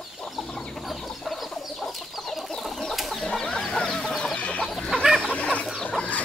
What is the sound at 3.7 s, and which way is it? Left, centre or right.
Chicken, left.